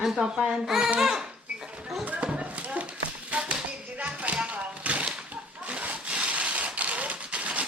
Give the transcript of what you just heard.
อันต่อไปอันต่อไป